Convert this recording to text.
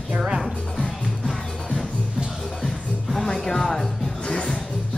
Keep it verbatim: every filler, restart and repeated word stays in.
They're around. Oh my god.